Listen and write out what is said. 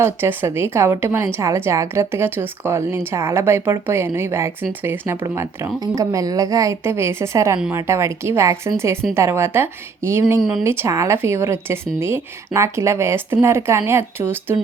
వచ్చేస్తుంది. కాబట్టి మనం చాలా జాగ్రత్తగా చూసుకోవాలి. నేను చాలా భయపడిపోయాను ఈ వ్యాక్సిన్స్ వేసినప్పుడు మాత్రం. ఇంకా మెల్లగా అయితే వేసేసారనమాట వాడికి. వ్యాక్సిన్స్ వేసిన తర్వాత ఈవినింగ్ నుండి చాలా ఫీవర్ వచ్చేసింది. నాకు ఇలా వేస్తున్నారు కానీ అది చూస్తుంటే.